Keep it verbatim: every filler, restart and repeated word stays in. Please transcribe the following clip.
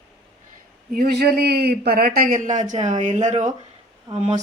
Usually ಪರಾಟಾಗೆಲ್ಲ ಜ ಎಲ್ಲರೂ.